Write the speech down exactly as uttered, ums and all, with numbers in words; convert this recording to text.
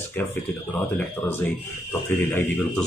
كافة الإجراءات الاحترازية، تطهير الأيدي بانتظام.